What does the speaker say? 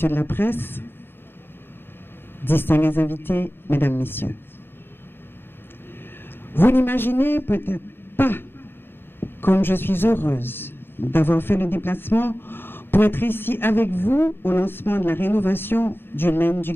De la presse, distingués invités, mesdames, messieurs. Vous n'imaginez peut-être pas comme je suis heureuse d'avoir fait le déplacement pour être ici avec vous au lancement de la rénovation du Land du.